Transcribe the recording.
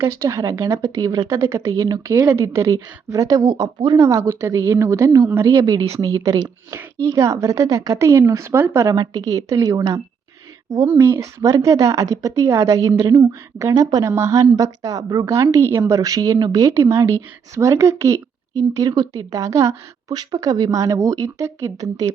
ಸಂಕಷ್ಟಹರ ಗಣಪತಿ ವ್ರತದ ಕಥೆಯನ್ನು ಕೇಳದಿದ್ದರೆ ವ್ರತವು ಅಪೂರ್ಣವಾಗುತ್ತದೆ ಎನ್ನುವುದನ್ನು ಮರೆಯಬೇಡಿ ಸ್ನೇಹಿತರೆ. ಈಗ ವ್ರತದ ಕಥೆಯನ್ನು ಸ್ವಲ್ಪರ ಮಟ್ಟಿಗೆ ತಿಳಿಯೋಣ. ಒಮ್ಮೆ ಸ್ವರ್ಗದ ಅಧಿಪತಿಯಾದ ಇಂದ್ರನು ಗಣಪನ ಮಹಾನ್ ಭಕ್ತ ಭೃಗಾಂಡಿ ಎಂಬ ಋಷಿಯನ್ನು ಭೇಟಿ ಮಾಡಿ ಸ್ವರ್ಗಕ್ಕೆ ಹಿಂತಿರುಗುತ್ತಿದ್ದಾಗ ಪುಷ್ಪಕ ವಿಮಾನವು ಇದ್ದಕ್ಕಿದ್ದಂತೆ.